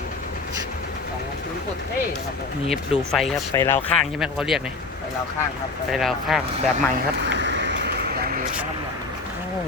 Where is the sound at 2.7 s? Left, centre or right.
Centre.